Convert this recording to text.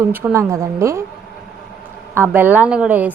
ఉంచుకున్నాం కదండి, ఆ బెల్లాన్ని కూడా.